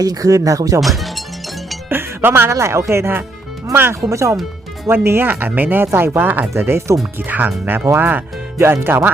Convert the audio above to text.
ยิ่งขึ้นนะคุณผู้ชม ประมาณนั้นแหละโอเคนะฮะมาคุณผู้ชม วันนี้อ่ะไม่แน่ใจว่าอาจจะได้สุ่มกี่ถังนะ เพราะว่าเดี๋ยวอันกล่าวว่า